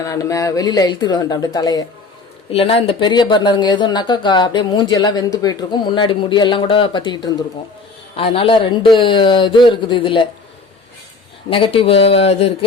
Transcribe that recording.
நான் வெளியில் இழுத்துட்டு வந்துட்டேன் அப்படியே தலையை. இல்லைன்னா இந்த பெரிய பர்னருங்க எதுனாக்கா அப்படியே மூஞ்சியெல்லாம் வெந்து போயிட்டுருக்கும், முன்னாடி முடியெல்லாம் கூட பற்றிக்கிட்டு இருந்திருக்கும். அதனால் ரெண்டு இது இருக்குது இதில், நெகட்டிவ் இது இருக்குது.